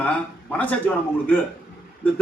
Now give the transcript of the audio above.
மனசாட்சி வேணாம் உங்களுக்கு. இந்த.